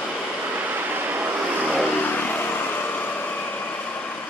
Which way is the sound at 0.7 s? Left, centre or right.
Right.